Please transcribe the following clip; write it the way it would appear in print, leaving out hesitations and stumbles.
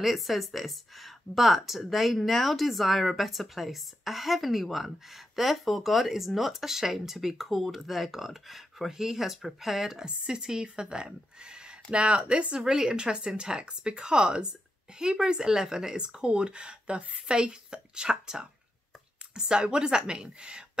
It says this, but they now desire a better place, a heavenly one. Therefore, God is not ashamed to be called their God, for he has prepared a city for them. Now, this is a really interesting text because Hebrews 11 is called the faith chapter. So what does that mean?